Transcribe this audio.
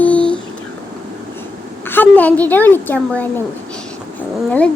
ഹന്നാന്റിയുടെ വിളിക്കാൻ പോവാ ഞങ്ങൾ.